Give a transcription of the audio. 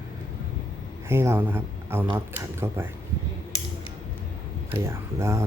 ให้เรานะครับเอาน็อตขันเข้าไป ขยับแล้ว